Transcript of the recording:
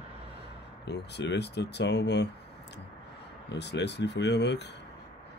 So, Silvesterzauber, das Leslie Feuerwerk.